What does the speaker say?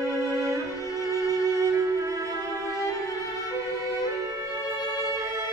(no speech)